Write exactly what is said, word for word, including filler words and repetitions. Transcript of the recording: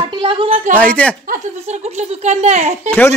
पाठी लागू नका. हा, इथे. आता दुसरं कुठलं दुकान नाही. ठेव.